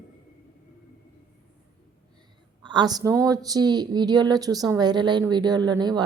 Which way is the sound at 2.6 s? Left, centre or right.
Centre.